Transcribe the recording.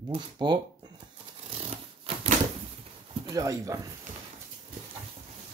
Bouge pas. J'arrive.